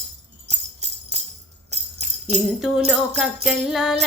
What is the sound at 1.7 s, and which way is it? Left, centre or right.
Music, right.